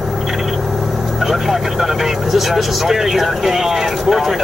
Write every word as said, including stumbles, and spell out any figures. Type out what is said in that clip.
It looks like it's going to be. This is, this is scary because the uh, vortex.